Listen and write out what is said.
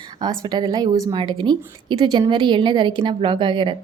Sweater ಎಲ್ಲ use ಮಾಡಿದ್ದೀನಿ. ಇದು ಜನವರಿ 7ನೇ ತಾರೀಕಿನ ವ್ಲಾಗ್ ಆಗಿರುತ್ತೆ.